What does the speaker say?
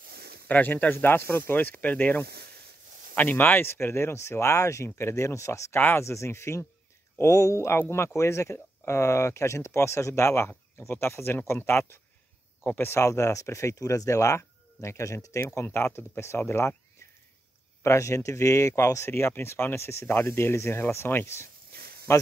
Para a gente ajudar os produtores que perderam animais, perderam silagem, perderam suas casas, enfim, ou alguma coisa que a gente possa ajudar lá. Eu vou estar fazendo contato com o pessoal das prefeituras de lá, né, que a gente tem o contato do pessoal de lá, para a gente ver qual seria a principal necessidade deles em relação a isso. Mas